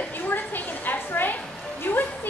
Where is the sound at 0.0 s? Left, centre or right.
Left.